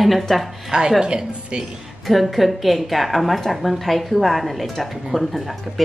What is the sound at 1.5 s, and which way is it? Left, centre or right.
Speech, right.